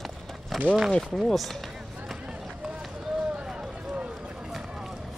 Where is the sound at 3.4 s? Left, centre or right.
Centre.